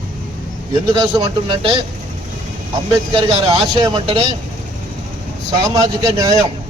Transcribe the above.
ఎందుకోసం అంటున్నంటే అంబేద్కర్ గారి ఆశయం అంటేనే సామాజిక న్యాయం.